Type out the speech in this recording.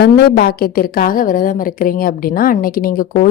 குழந்தை பாக்கியத்திற்காக விரதம் இருக்கிறீங்க அப்படின்னா அன்னைக்கு நீங்க